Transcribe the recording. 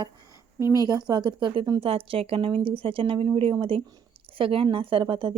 मी मेघा स्वागत करते तुमचं आजच्या एका नवीन दिवसाच्या नवीन व्हिडिओमध्ये. सगळ्यांना सर्वात आधी.